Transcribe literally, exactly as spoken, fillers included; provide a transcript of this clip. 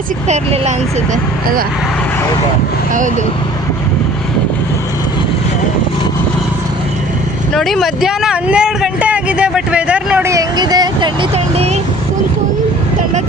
ಸಿಗ್ತಾ ಇರಲಿಲ್ಲ ಅನ್ಸುತ್ತೆ ಅಲ್ವಾ? ಹೌದು. ನೋಡಿ, ಮಧ್ಯಾಹ್ನ ಹನ್ನೆರಡು ಗಂಟೆ ಆಗಿದೆ, ಬಟ್ ವೆದರ್ ನೋಡಿ ಹೆಂಗಿದೆ. ಥಂಡಿ ಥಂಡಿ, ಕೂಲ್ ಕೂಲ್, ತಂಡ.